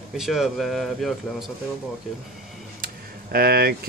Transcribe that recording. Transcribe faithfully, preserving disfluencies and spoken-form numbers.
Vi kör över Björklöven, så att det var bara kul. Eh,